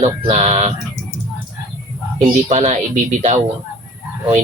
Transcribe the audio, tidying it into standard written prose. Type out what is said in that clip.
Na hindi pa na ibibitaw o.